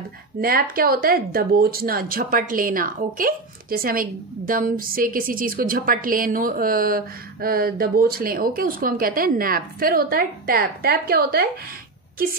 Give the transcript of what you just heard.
नैब क्या होता है? दबोचना, झपट लेना। ओके, जैसे हम एकदम से किसी चीज को झपट लें, दबोच लें, ओके, उसको हम कहते हैं नैब। फिर होता है टैप। टैप क्या होता है? किसी